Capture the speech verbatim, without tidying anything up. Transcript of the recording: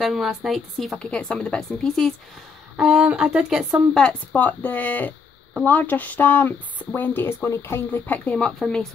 Down last night to see if I could get some of the bits and pieces. Um, I did get some bits, but the larger stamps, Wendy is going to kindly pick them up for me. So